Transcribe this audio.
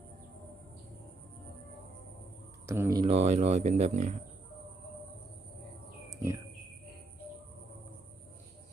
ต้องมีรอยเป็นแบบนี้ครับ เนี่ย